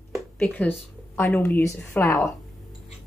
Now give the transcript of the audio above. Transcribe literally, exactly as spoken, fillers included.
because I normally use it for flour.